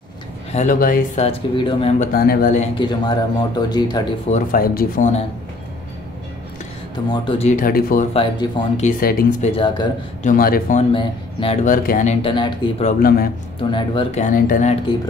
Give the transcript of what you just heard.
Hello guys, आज की video में हम बताने वाले हैं कि जो हमारा Moto G34 5G phone है, तो Moto G34 5G phone की सेटिंग्स पे जाकर जो हमारे फ़ोन में network and internet की प्रॉब्लम है, तो network and internet की।